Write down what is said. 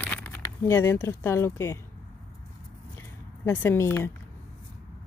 Y adentro está lo que la semilla.